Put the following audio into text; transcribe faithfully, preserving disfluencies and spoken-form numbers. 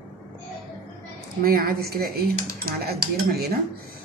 ما يعادل كده إيه معلقه كبيرة مليانة.